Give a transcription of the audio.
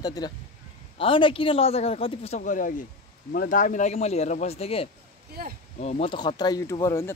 यतातिर आउन, किन लजा गरेर? कति पुसअप गऱ्यो अघि? मलाई दामी लाग्यो, मैले हेरेर बसेको थिएँ कि। हो, म त खतरा युट्युबर हो नि त।